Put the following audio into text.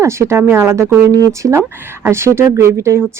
সেটা আমি আলাদা করে নিয়েছিলাম, আর সেটার গ্রেভিটাই হচ্ছে।